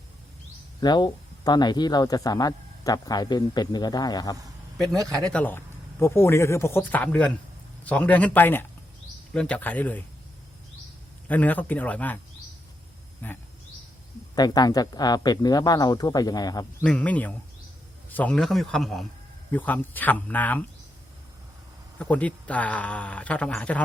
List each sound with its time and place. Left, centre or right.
0.8 s speech: centre
4.9 s speech: centre
5.2 s speech: centre
11.3 s speech: centre
13.2 s speech: centre
16.8 s speech: centre
21.9 s speech: centre